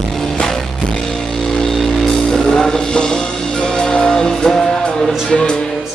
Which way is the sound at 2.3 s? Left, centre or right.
Centre.